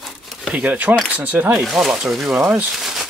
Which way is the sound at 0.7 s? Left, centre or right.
Right.